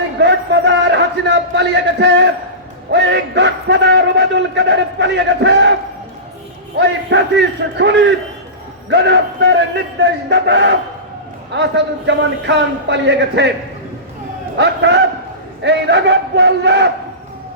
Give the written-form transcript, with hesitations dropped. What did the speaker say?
Godfather Hasina পালিয়ে গেছে, ওই গডফাদার ওবায়দুল কাদের পালিয়ে গেছে, ওই ফ্যাসিস্ট খুনি গণহত্যার নির্দেশদাতা আসাদুজ্জামান খান পালিয়ে গেছে। অর্থাৎ এই রাঘব বোয়ালরা।